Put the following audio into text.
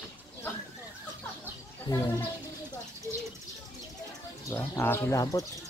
Ayan. Diba? Nakakilabot.